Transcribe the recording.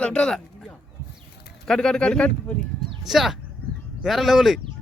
விட்டுறாத. காட்டு காட்டு காட்டு காட்டு. சா, வேற லெவலு.